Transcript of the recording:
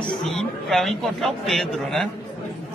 Sim, para encontrar o Pedro, né?